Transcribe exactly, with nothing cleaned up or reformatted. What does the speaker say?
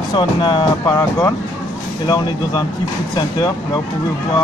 Son Paragon. Et là, on est dans un petit food center. Là, vous pouvez voir.